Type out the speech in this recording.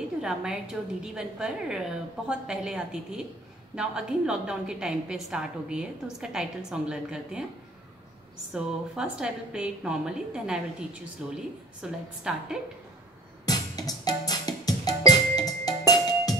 जो रामायण जो DD1 पर बहुत पहले आती थी, now again lockdown के टाइम पे स्टार्ट हो गई है, तो उसका title song learn करते हैं। So first I will play it normally, then I will teach you slowly. So let's start it.